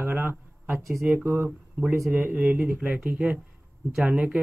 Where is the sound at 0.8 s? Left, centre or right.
Right.